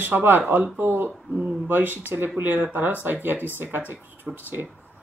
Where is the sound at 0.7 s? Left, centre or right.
Right.